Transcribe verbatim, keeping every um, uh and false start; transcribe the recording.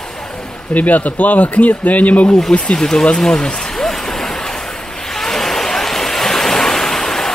Ребята, плавок нет, но я не могу упустить эту возможность.